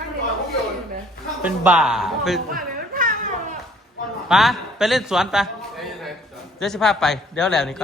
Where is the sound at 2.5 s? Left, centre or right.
Right.